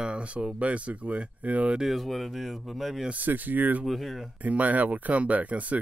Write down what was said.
So basically, you know, it is what it is. But maybe in 6 years we'll hear he might have a comeback in 6